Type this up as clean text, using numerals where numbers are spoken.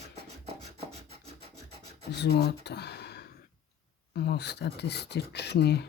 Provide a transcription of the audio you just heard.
Złoto. Bo statystycznie.